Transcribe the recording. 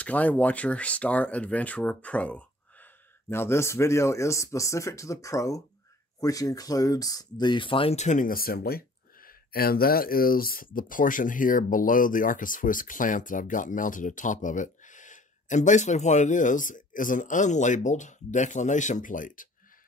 Skywatcher Star Adventurer Pro. Now this video is specific to the Pro, which includes the fine-tuning assembly, and that is the portion here below the Arca Swiss clamp that I've got mounted atop of it. And basically what it is, is an unlabeled declination plate.